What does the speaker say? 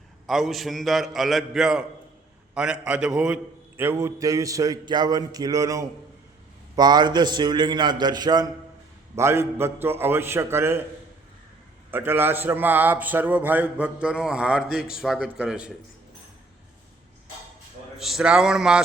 આવું સુંદર, અલભ્ય અને અદ્ભુત એવું 2351 કિલોનું પારદ શિવલિંગના દર્શન ભાવિક ભક્તો અવશ્ય કરે. અટલ આશ્રમમાં આપ સર્વ ભાવિક ભક્તોનું હાર્દિક સ્વાગત કરે છે. શ્રાવણ માસ.